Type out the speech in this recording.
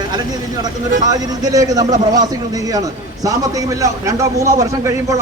അലഞ്ഞു തിരിഞ്ഞ് നടക്കുന്ന ഒരു സാഹചര്യത്തിലേക്ക് നമ്മുടെ പ്രവാസികൾ നീങ്ങുകയാണ്. സാമ്പത്തികമില്ല. 2-ഓ 3-ഓ വർഷം കഴിയുമ്പോൾ.